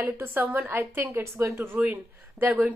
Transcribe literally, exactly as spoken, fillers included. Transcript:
It to someone, I think it's going to ruin. They're going.